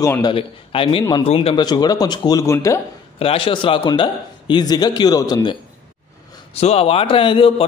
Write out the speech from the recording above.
ఉండాలి. I mean మన room temperature కూడా కొంచెం కూల్గా ఉంటే ర్యాషెస్ రాకుండా ఈజీగా క్యూర్ అవుతుంది. సో ఆ వాటర్ అనేది.